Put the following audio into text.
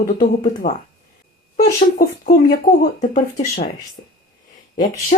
До того питва, першим ковтком якого тепер втішаєшся. Якщо